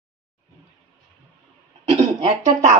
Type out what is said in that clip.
একটা।